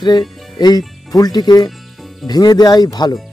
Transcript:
এই ফুলটিকে ভেঙে দেওয়াই ভালো।